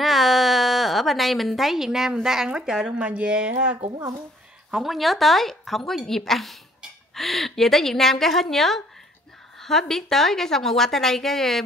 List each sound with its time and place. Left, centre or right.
0.0 s a sound: centre
2.2 s speech: centre
3.0 s speech: right
4.6 s a woman's voice: centre